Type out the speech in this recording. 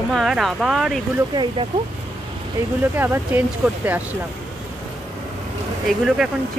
তোমার আবার এগুলোকে, এই দেখো, এইগুলোকে আবার চেঞ্জ করতে আসলাম। এগুলোকে এখন।